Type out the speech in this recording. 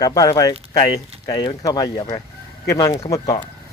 กลับบ้านไปไก่มันเข้ามาเหยียบไงขึ้นมาเข้ามาเกาะ